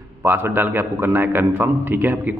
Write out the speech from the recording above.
Password डाल के आपको करना है कंफर्म, ठीक है। आपकी।